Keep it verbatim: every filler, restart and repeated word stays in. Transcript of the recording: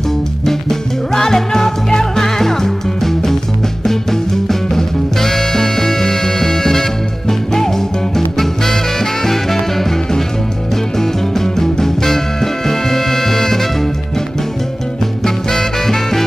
Raleigh, North Carolina. Hey.